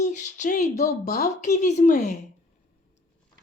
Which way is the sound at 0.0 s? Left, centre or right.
Left.